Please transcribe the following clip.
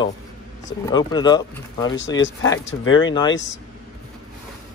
So you open it up. Obviously it's packed very nice.